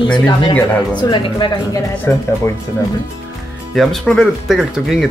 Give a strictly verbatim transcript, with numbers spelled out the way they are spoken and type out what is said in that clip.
Nii hingelähedane. Sul on ikka väga hingelähedane. See on hea point, see on hea point. Ja mis mul veel tegelikult on.